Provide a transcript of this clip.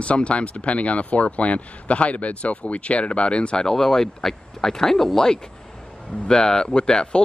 Sometimes, depending on the floor plan, the Hide-A-Bed sofa we chatted about inside, although I kind of like with that full